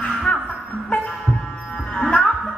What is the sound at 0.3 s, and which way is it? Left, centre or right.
Music, left.